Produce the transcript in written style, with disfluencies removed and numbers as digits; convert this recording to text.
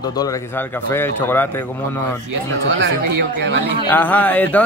$2 quizás el café, el chocolate, como unos 7 dólares, yo que valía. Ajá, entonces.